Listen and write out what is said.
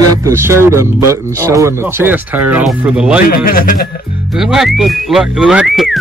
Got the shirt unbuttoned, showing the chest hair off for the ladies. They have to put.